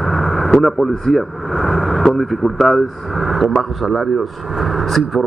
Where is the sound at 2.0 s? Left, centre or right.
Centre.